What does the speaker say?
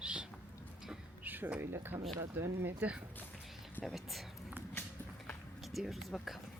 Şöyle kamera dönmedi. Evet. Gidiyoruz bakalım.